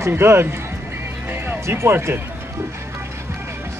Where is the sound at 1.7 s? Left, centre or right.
Right.